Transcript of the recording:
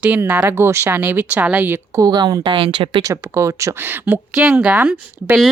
నరఘోష అనేవి చాలా ఎక్కువగా ఉంటాయని చెప్పి చెప్పుకోవచ్చు. ముఖ్యంగా.